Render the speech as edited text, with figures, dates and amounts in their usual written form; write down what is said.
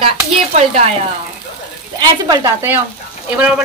ये पलटाया, तो ऐसे पलटाते हैं हम। एक बार।